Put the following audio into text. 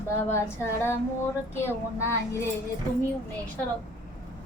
বাবা ছাড়া মোর কেউ নাই রে, তুমিও নেই, সরো।